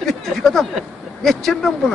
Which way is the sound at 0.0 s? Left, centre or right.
Centre.